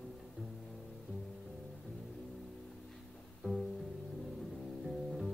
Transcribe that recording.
(no speech)